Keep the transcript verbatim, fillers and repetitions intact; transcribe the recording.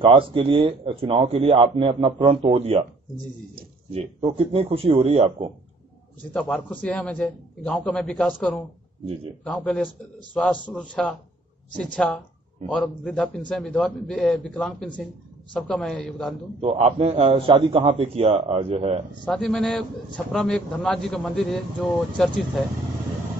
विकास के लिए, चुनाव के लिए आपने अपना प्रण तोड़ दिया। जी जी जी जी, तो कितनी खुशी हो रही है आपको? खुशी तो अपार खुशी है मुझे कि गांव का मैं विकास करूं। जी जी। गांव के लिए स्वास्थ्य, सुरक्षा, शिक्षा और वृद्धा पेंशन, विधवा विकलांग पेंशन, सबका मैं योगदान दूं। तो आपने शादी कहाँ पे किया जो है? शादी मैंने छपरा में एक धर्मनाथ जी का मंदिर है जो चर्चित है।